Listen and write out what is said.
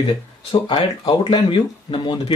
ಇದೆ. So outline view ನಮ್ಮ ಒಂದು.